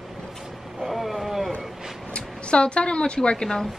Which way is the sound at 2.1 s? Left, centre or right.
Left.